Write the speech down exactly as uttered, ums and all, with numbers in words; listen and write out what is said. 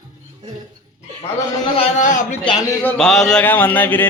माझं म्हणणं काय नाही, आपली चॅनल. भावा, तुझं काय म्हणणं आहे बिर्याणी?